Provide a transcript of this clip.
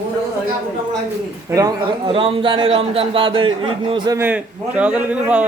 রমজানে রমজান বাদে ঈদ মৌসুমে সকল কিছু পাওয়া।